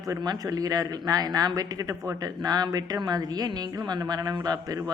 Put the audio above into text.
பெருமான் சொல்கிறார்கள். நான் பெற்றுக்கிட்ட போட்ட நான் பெற்ற மாதிரியே நீங்களும் அந்த மரணமில்லா.